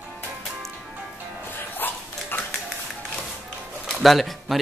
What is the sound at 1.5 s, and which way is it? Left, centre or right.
Dog, left.